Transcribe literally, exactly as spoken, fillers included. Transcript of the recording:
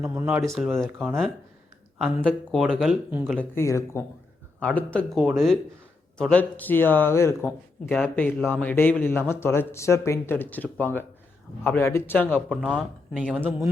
முன்னாடி செல்வதற்கான அந்த கோடுகள் உங்களுக்கு இருக்கும். அடுத்த கோடு தொடர்ச்சியாக இருக்கும், கேப்பே இல்லாமல், இடைவெளி இல்லாமல் தொடர்ச்சியாக பெயிண்ட் அடிச்சிருப்பாங்க. அப்படி அடித்தாங்க அப்படின்னா நீங்கள் வந்து முன்.